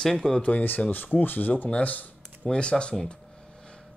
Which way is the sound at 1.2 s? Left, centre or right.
Left.